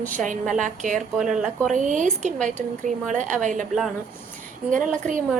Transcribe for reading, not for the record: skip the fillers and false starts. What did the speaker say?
ഷൈൻ, മെലാക്കെയർ പോലുള്ള കുറേ skin whitening ക്രീമുകൾ അവൈലബിൾ ആണ്. ഇങ്ങനെയുള്ള ക്രീമുകൾ.